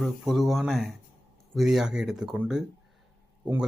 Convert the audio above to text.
ஒரு பொதுவான விதியாக எடுத்துக்கொண்டு உங்கள்.